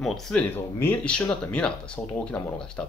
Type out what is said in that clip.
もうすでに一瞬だったら見えなかった。相当大きなものが来た。